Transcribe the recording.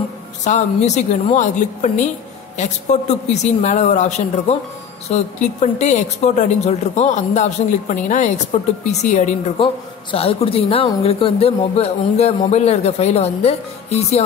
Music வேணுமோ அதை click பண்ணி எக்ஸ்போர்ட் டு பிசின்னு மேலே ஒரு ஆப்ஷன் இருக்கும். ஸோ கிளிக் பண்ணிட்டு எக்ஸ்போர்ட் அப்படின்னு சொல்லிட்டு இருக்கோம். அந்த ஆப்ஷன் கிளிக் பண்ணிங்கன்னா export to PC அப்படின்னு இருக்கும். ஸோ அது கொடுத்தீங்கன்னா உங்களுக்கு வந்து உங்கள் மொபைலில் இருக்க ஃபைலை வந்து ஈஸியாக.